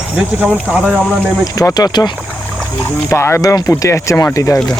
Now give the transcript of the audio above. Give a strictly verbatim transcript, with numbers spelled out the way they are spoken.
দেখছি কেমন কাদায় আমরা নেমেছি। চ চ চ, পা একদম পুঁতে যাচ্ছে মাটিতে একদম।